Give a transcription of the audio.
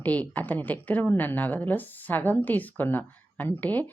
అతని దగ్గర ఉన్న నగదులో సగం తీసుకున్నాం. అంటే.